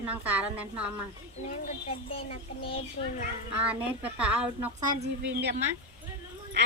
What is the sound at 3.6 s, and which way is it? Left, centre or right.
A woman's voice, centre.